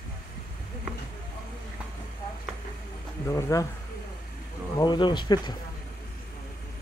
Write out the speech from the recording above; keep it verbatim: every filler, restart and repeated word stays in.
Dobar dan. Mogu da vas pitam?